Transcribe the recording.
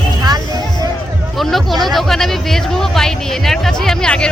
অন্য কোনো দোকানে আমি ভেজ মোমো পাইনি, এনার কাছে আমি আগের।